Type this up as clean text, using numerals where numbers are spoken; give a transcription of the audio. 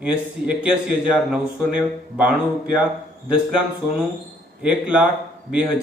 81,992 રૂપિયા, 10 ગ્રામ સોનું 1,02,000.